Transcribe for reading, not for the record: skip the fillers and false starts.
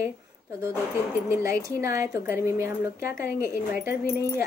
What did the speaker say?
तो 2-2 3-3 दिन लाइट ही ना आए तो गर्मी में हम लोग क्या करेंगे, इन्वर्टर भी नहीं है।